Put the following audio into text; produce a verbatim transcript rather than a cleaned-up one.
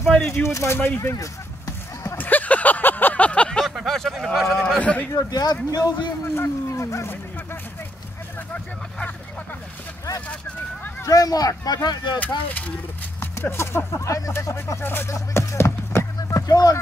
Smited you with my mighty finger. Look, my power something, my power something, power something. Finger of death kills you. Genlock, my power, the power. Go on.